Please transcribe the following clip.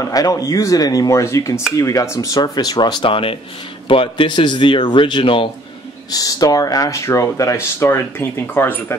I don't use it anymore. As you can see, we got some surface rust on it, but this is the original Star Astro that I started painting cars with.